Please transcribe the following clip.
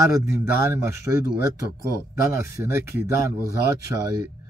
Narednim danima što idu, eto ko danas je neki dan vozača i